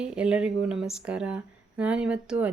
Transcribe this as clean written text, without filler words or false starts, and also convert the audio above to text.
ಎಲ್ಲರಿಗೂ ನಮಸ್ಕಾರ. ನಾನಿವತ್ತು.